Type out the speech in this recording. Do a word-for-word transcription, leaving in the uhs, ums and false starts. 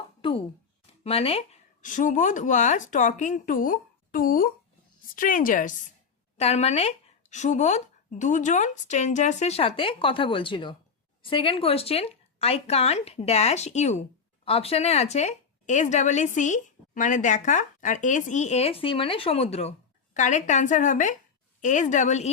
Two মানে Subodh was talking to two strangers তার মানে সুবোধ দুজন স্ট্রেঞ্জার্সের সাথে কথা বলছিল Second question I can't dash you অপশানে আছে S double E C মানে দেখা আর S E A C মানে সমুদ্র। কারেক্ট আনসার হবে এস ডাবল।